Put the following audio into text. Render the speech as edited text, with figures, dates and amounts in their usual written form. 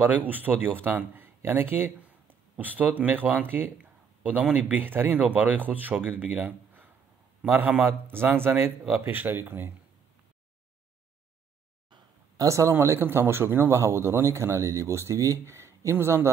Барои устод ёфтан, яъне ки устод мехоҳанд, ки одамони беҳтаринро барои худ шогирд бигиранд. Марҳамат, занг занед ва пешравӣ кунед. Ассалому алайкум, тамошобинон ва ҳаводорони канали Либос ТВ. Имрӯзам дар